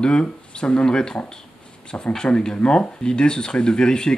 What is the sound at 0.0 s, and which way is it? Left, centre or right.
Speech, left.